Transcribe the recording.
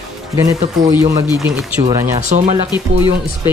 Ganito po yung magiging itsura niya. So malaki po yung space.